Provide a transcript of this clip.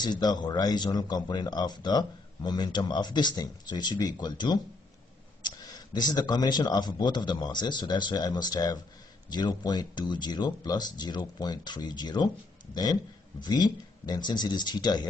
Is the horizontal component of the momentum of this thing. So it should be equal to, this is the combination of both of the masses, so that's why I must have 0.20 plus 0.30, then V, then since it is theta here,